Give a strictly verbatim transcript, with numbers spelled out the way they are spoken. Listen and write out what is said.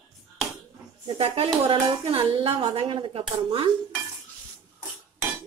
இந்த தக்காளி ஓரளவுக்கு நல்லா வதங்கினதுக்கு அப்புறமா.